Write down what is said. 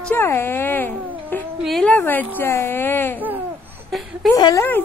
बच्चा है, मेरा बच्चा है, मेरा।